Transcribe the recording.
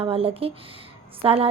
వాళ్ళకి సలహా.